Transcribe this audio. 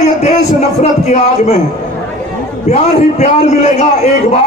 ये देश नफरत की आग में, प्यार ही प्यार मिलेगा एक बार।